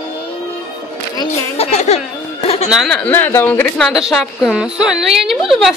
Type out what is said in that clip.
Надо, он говорит, надо шапку ему. Сонь, ну я не буду вас.